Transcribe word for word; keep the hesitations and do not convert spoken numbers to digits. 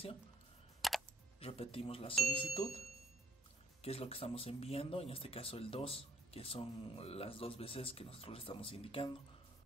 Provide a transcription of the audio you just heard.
Repetimos la solicitud, que es lo que estamos enviando, en este caso el dos, que son las dos veces que nosotros le estamos indicando.